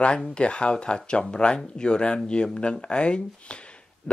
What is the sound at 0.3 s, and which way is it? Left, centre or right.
Speech, left.